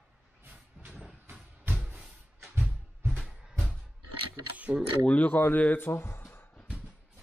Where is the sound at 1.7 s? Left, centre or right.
Right.